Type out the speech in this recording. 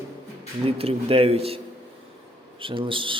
Літрів 9. Ще лише.